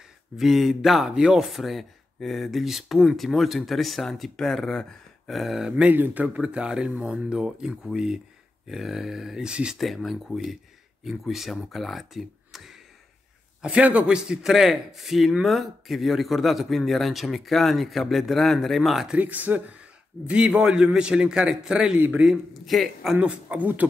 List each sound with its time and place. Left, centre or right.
0.4 s speech: centre
5.3 s speech: centre
5.7 s a man's voice: centre
5.9 s a man's voice: right; by 9.8 s centre
9.8 s speech: centre
13.6 s a man's voice: right; by 19.0 s centre
19.1 s speech: right
20.2 s a man's voice: centre
21.9 s speech: right
22.2 s speech: centre
23.1 s speech: centre